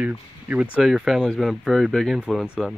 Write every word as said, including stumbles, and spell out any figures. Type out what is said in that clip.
You, you would say your family's been a very big influence then?